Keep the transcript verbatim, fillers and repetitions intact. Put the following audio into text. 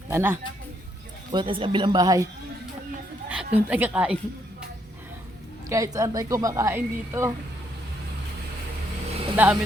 Tana. Punta tayo sa kabilang bahay. Doon tayo kakain. Kahit saan tayo kumakain dito. Ang dami.